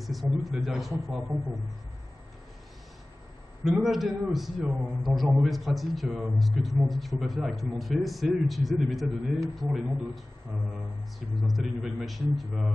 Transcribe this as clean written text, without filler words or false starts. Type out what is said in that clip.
C'est sans doute la direction qu'il faudra prendre pour vous. Le nommage DNE aussi, dans le genre mauvaise pratique, ce que tout le monde dit qu'il ne faut pas faire et que tout le monde fait, c'est utiliser des métadonnées pour les noms d'hôtes. Si vous installez une nouvelle machine qui va